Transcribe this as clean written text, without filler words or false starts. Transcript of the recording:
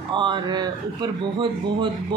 और ऊपर बहुत बहुत।